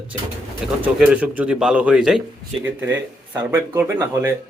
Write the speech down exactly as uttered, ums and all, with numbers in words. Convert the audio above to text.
এখন চোখের অসুখ যদি ভালো হয়ে যায় সেক্ষেত্রে সার্ভাইভ করবে, না হলে।